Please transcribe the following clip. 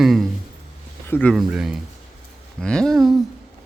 수줍음쟁이. 네.